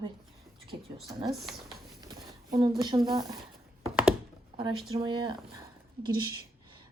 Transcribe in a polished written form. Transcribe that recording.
Tüketiyorsanız. Onun dışında araştırmaya giriş.